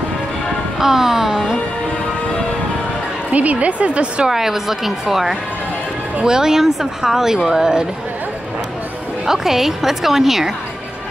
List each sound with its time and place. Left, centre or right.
0.7 s speech: centre
3.3 s a woman's voice: right
4.3 s speech: centre
9.2 s speech: centre